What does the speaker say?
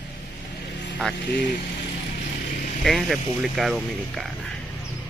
Aquí en República Dominicana.